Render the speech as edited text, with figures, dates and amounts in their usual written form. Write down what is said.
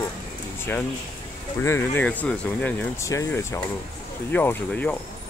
以前不认识那个字，总念成千月桥路，是钥匙的钥。